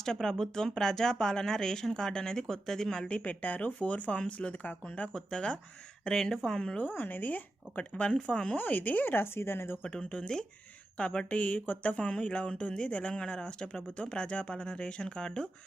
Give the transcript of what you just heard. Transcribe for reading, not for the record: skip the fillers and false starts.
రాష్ట్ర ప్రభుత్వం ప్రజాపాలన ration card అనేది కొత్తది మళ్ళీ పెట్టారు. 4 ఫామ్స్లోది కాకుండా కొత్తగా 2 ఫామ్లు అనేది ఒకటి 1 ఫాము, ఇది రసీదు అనేది ఒకటి ఉంటుంది. కాబట్టి కొత్త ఫాము ఇలా ఉంటుంది. తెలంగాణ రాష్ట్ర ప్రభుత్వం ప్రజాపాలన రేషన్ కార్డు.